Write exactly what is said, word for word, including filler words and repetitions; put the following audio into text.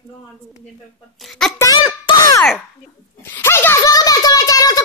A time four! Hey guys, welcome back to my channel.